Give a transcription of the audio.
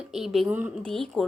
এই বেগুন দিয়েই করব।